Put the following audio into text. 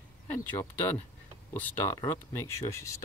And job done. We'll start her up, make sure she's